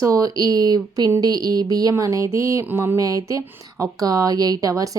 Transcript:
So ఈ పిండి, ఈ బియ్యం అనేది మమ్మీ అయితే ఒక 8 అవర్స్.